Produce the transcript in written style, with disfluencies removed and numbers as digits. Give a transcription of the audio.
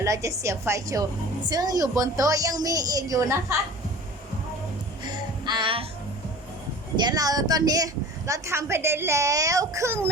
เราจะเสียบไฟโชว์ ซึ่งอยู่บนโต๊ะยังมีอีกอยู่นะคะ เดี๋ยวเราตอนนี้เราทำไปได้แล้วครึ่ง